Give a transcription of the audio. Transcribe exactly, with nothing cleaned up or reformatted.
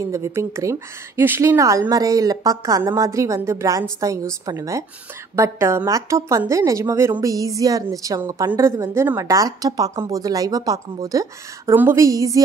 இந்த whipping cream. Usually நான் அல்மரே இல்லை பக் அந்த மாதிரி வந்து பிராண்ட்ஸ் தான் யூஸ் பண்ணுவேன். பட் மேக்டாப் வந்து நிஜமாவே ரொம்ப ஈஸியாக இருந்துச்சு. அவங்க பண்ணுறது வந்து நம்ம டேரெக்டாக பார்க்கும்போது, லைவாக பார்க்கும்போது ரொம்பவே ஈஸியாக.